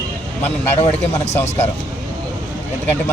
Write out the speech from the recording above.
మన నడవడికే మనకు సంస్కారం. ఎందుకంటే.